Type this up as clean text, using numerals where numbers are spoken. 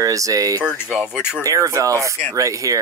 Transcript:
There is a purge valve, which we're air valve right here.